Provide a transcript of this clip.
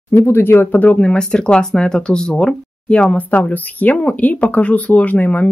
Не буду делать подробный мастер-класс на этот узор. Я вам оставлю схему и покажу сложные моменты.